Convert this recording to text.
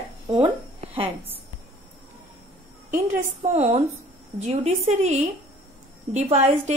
own hands. In response, judiciary devised